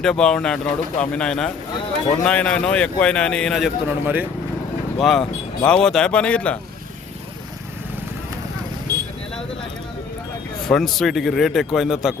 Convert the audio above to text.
అంటే బాగుండే అంటున్నాడు అమ్మిన ఆయన. కొన్న ఆయన ఎక్కువ అయినా అని ఈయన చెప్తున్నాడు. మరి బాగోతాయి పని ఇట్లా. ఫ్రెండ్స్, వీటికి రేట్ ఎక్కువైందో తక్కువ.